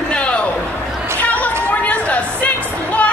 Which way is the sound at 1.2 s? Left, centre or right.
Left.